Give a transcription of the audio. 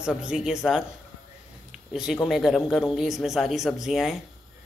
सब्ज़ी के साथ। इसी को मैं गरम करूँगी, इसमें सारी सब्जियाँ हैं।